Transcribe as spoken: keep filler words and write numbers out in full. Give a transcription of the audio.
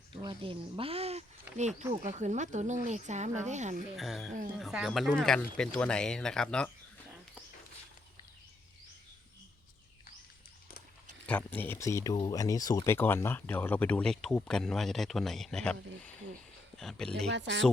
ตัวเด่นบ้าเลขถูกก็ขึ้นมาตัวหนึ่งเลขสามเลยได้หัน อ่า เออ เอาเดี๋ยวมาลุ้นกันเป็นตัวไหนนะครับเนาะ ครับนี่ เอฟ ซี ดูอันนี้สูตรไปก่อนเนาะเดี๋ยวเราไปดูเลขทูบกันว่าจะได้ตัวไหนนะครับ เลขถูก อ่าเป็นเลข แต่ว่าสาม สู